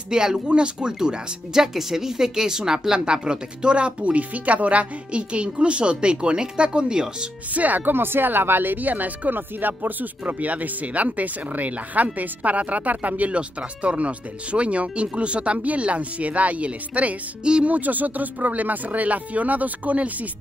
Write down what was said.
De algunas culturas, ya que se dice que es una planta protectora, purificadora y que incluso te conecta con Dios. Sea como sea, la valeriana es conocida por sus propiedades sedantes, relajantes, para tratar también los trastornos del sueño, incluso también la ansiedad y el estrés, y muchos otros problemas relacionados con el sistema